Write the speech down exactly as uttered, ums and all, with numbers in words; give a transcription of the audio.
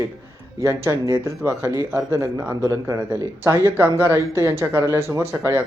यांच्या नेतृत्वाखाली अर्धनग्न आंदोलन करण्यात आले. सहाय्यक कामगार आयुक्त यांच्या कार्यालयासमोर सकाळी.